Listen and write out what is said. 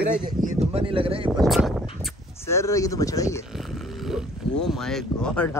ये दुम्बा नहीं लग रहा है, ये बछड़ा लगता है। सर ये तो बछड़ा ही है। ओ my God.